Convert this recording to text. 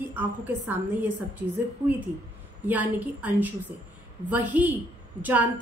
आंखों के सामने ये सब चीजें हुई थी, यानी कि अंशु से। वही जानती।